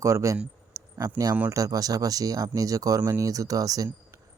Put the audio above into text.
করবেন, আপনি আমলটার পাশাপাশি আপনি যে কর্মে নিয়োজিত আছেন।